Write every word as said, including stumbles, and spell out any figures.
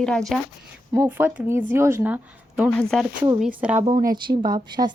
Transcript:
राजा मोफत वीज योजना दोन हजार चोवीस राबवण्याची बाब शासनाने.